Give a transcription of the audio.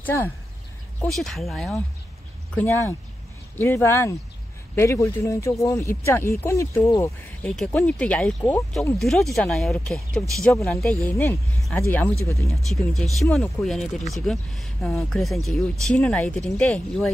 진짜 꽃이 달라요. 그냥 일반 메리골드는 조금 잎장, 이 꽃잎도 이렇게 꽃잎도 얇고 조금 늘어지잖아요. 이렇게 좀 지저분한데 얘는 아주 야무지거든요. 지금 이제 심어놓고 얘네들이 지금 그래서 이제 요 지는 아이들인데 요.